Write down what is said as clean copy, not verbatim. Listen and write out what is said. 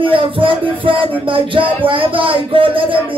And friendly friend in my job, wherever I go, let them be.